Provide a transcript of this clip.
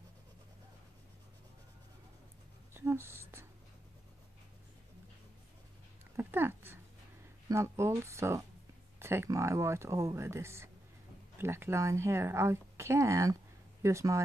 Just like that. And I'll also take my white over this black line here. I can use my